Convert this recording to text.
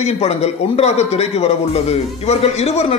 படங்கள் ஒன்றாக திரைக்கு வரவுள்ளது. இவர்கள் இருவர்.